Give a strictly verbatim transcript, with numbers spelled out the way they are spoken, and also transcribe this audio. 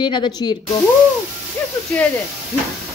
Scena da circo. Uh, che succede?